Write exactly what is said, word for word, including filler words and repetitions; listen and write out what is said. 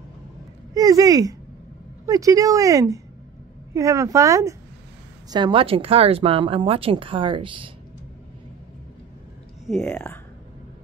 Izzy, what you doing? You having fun? So I'm watching cars, Mom. I'm watching cars. Yeah.